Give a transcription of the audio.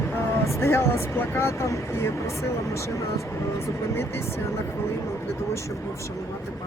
Стояла з плакатом і просила машина зупинитися на хвилину для того, щоб вшанувати пам'ять.